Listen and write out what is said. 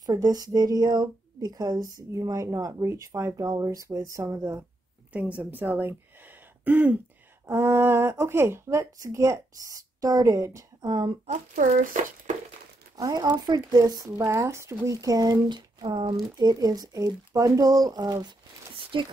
for this video because you might not reach $5 with some of the things I'm selling. Okay, let's get started. Up first, I offered this last weekend. It is a bundle of stickers.